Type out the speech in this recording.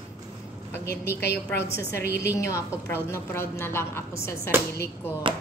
Pag hindi kayo proud sa sarili nyo, ako proud na proud na lang ako sa sarili ko.